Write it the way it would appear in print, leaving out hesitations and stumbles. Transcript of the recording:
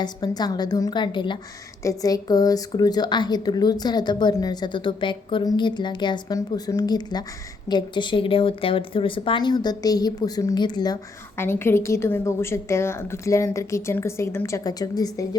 Gas पण चांगला धुवून काढलेला. त्याचा एक स्क्रू जो आहे तो लूज झाला होता बर्नरचा, तर तो पॅक करून घेतला. गॅस पण पुसून घेतला. गॅसच्या शेगड्या होत्या त्यावरती थोडंसं पाणी होतं, तेही पुसून घेतलं. आणि खिडकी तुम्ही बघू शकता, धुतल्यानंतर किचन कसं एकदम चकाचक दिसतंय.